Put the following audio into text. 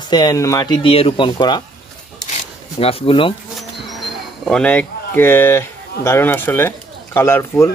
মাটি দিয়ে রোপণ করা গাছগুলো অনেক দারুণ আসলে, কালারফুল।